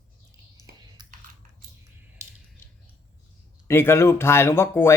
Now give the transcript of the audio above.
นี่ก็รูปถ่ายหลวงพ่อกวย